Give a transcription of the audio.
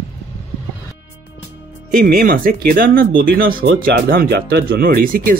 এই মে মাসে কেদারনাথ, বদ্রীনাথ সহ চারধাম যাত্রার জন্য ঋষিকেশ